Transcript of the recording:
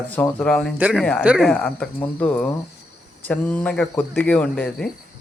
10 సంవత్సరాల నుంచి, అంటే అంతకుముందు చిన్నగా కొద్దిగా ఉండేది.